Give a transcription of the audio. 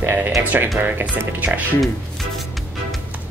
The extra Imperm gets sent to the trash.